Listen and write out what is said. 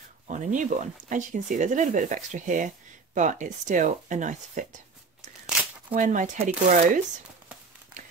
on a newborn. As you can see, there's a little bit of extra here, but it's still a nice fit. When my teddy grows,